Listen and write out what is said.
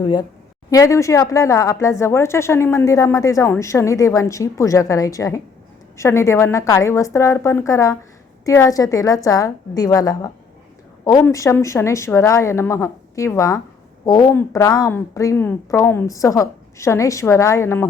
घेऊयात. या दिवशी आपल्याला आपल्या जवळच्या शनी मंदिरामध्ये जाऊन शनिदेवांची पूजा करायची आहे. शनिदेवांना काळे वस्त्र अर्पण करा. तिळाच्या तेलाचा दिवा लावा. ओम शम शनेश्वराय नमः किंवा ओम प्राम प्रीम प्रौम सह शनेश्वराय नमः.